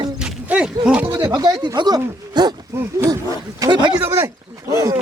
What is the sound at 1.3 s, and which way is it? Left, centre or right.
Speech, right.